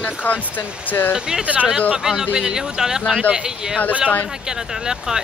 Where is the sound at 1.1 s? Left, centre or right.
Centre.